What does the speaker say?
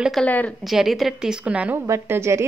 Colour zari thread తీసుకున్నాను, but zari